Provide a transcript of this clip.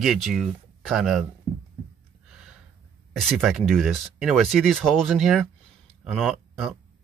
Get you kind of, let's see if I can do this. Anyway, see these holes in here?